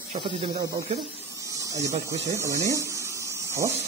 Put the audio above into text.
شفطت الدم ده أول بأول كده. ادي بقت كويسة اهي الأولانية خلاص.